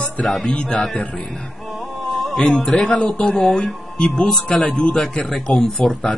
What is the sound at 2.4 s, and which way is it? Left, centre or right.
Speech, centre.